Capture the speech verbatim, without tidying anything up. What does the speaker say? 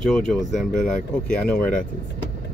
JoJo's, then be like, okay, I know where that is.